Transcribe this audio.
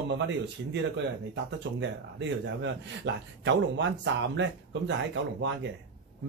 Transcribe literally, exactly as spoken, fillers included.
問翻呢條淺啲啦，嗰有人嚟答得中嘅。嗱，呢條就係咁樣。嗱，九龍灣站咧，咁就喺九龍灣嘅。咁。